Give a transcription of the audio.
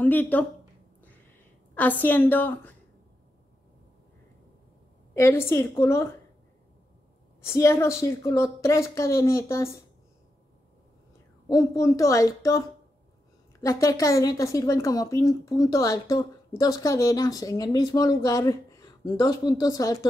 Segundito, haciendo el círculo, cierro círculo, tres cadenetas, un punto alto. Las tres cadenetas sirven como punto alto, dos cadenas en el mismo lugar, dos puntos altos.